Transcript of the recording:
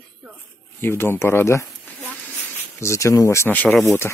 И в дом пора, да? Да. Затянулась наша работа.